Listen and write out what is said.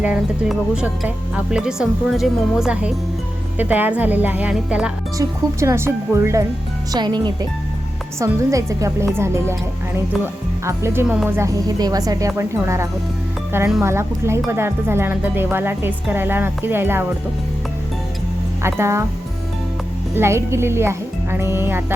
त्यानंतर तुम्ही बघू शकताय, आपले जे संपूर्ण जे मोमोज आहे ते तयार झालेले आहे आणि त्याला अशी खूप छान अशी गोल्डन शायनिंग येते. समजून जायचं की आपलं हे झालेले आहे. आणि आपले जे मोमोज आहे हे देवासाठी आपण ठेवणार आहोत, कारण मला कुठलाही पदार्थ झाल्यानंतर देवाला टेस्ट करायला नक्की द्यायला आवडतो. आता लाईट गेलेली आहे आणि आता.